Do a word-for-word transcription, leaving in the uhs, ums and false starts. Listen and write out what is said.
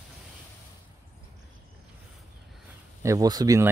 Eu vou subindo lá.